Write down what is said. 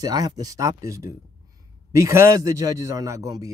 I have to stop this dude because the judges are not going to be